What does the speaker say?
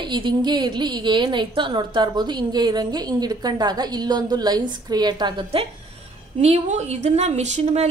ಇದು ಹಿಂಗೆ ಇರಲಿ. ಈಗ ಏನಾಯ್ತೋ ನೋಡ್ತಾ ಇರ್ಬೋದು, ಹಿಂಗೆ ಇರಂಗೆ ಹಿಂಗೆ ಹಿಡ್ಕೊಂಡಾಗ ಇಲ್ಲೊಂದು ಲೈನ್ಸ್ ಕ್ರಿಯೇಟ್ ಆಗುತ್ತೆ. ನೀವು ಇದನ್ನ ಮಿಷಿನ್ ಮೇಲೆ.